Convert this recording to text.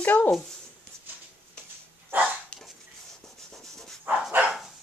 Go.